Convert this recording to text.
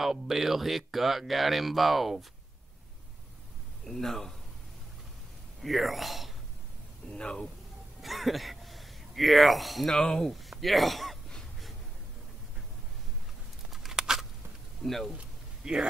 Bill Hickok got involved. No. Yeah. No. Yeah. No. Yeah. No. Yeah.